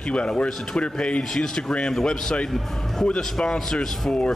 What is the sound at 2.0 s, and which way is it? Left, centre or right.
Speech, left.